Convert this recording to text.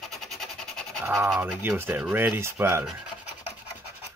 Oh, they give us that ready spider.